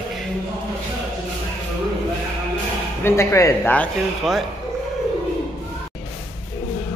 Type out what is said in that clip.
Even decorated bathrooms, what?